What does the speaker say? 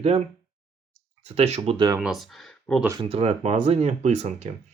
Йде. Це те, що буде у нас продаж в інтернет-магазині писанки.